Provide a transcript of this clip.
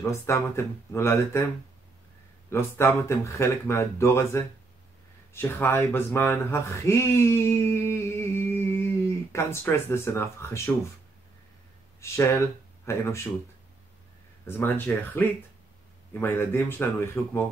לא סתם אתם נולדתם, לא סתם אתם חלק מהדור הזה, שחי בזמן הכי, can't stress this enough, חשוב, של האנושות. הזמן שיחליט אם הילדים שלנו יחיו כמו